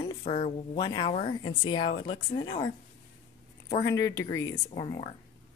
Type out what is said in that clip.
For 1 hour and see how it looks in an hour. 400 degrees or more.